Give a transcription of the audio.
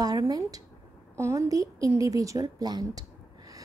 Environment on the individual plant.